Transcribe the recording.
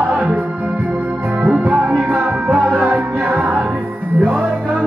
U pani m'ha guadagnari, io.